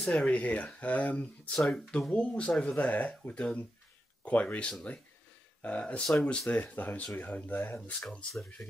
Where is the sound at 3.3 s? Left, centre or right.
Centre.